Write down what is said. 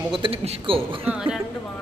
മുഖത്തിന്റെ ഇഷ്കോ? രണ്ട്.